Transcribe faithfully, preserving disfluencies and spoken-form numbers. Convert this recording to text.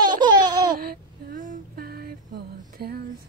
The Bible tells